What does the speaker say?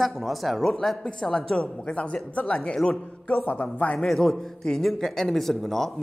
Của nó sẽ là Roadless Pixel Launcher, một cái giao diện rất là nhẹ luôn, cỡ khoảng tầm vài mê thôi. Thì những cái animation của nó.